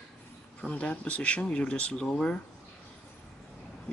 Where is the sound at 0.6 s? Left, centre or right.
Centre.